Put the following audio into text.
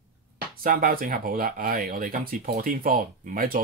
三包整合好啦，唉，我哋今次破天荒，唔喺左。